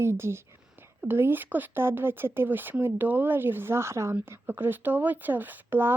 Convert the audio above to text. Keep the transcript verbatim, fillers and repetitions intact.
Близько ста двадцяти восьми доларів за грам. Використовується в сплавах.